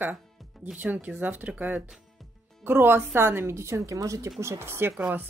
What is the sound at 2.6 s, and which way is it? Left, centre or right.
Speech, right.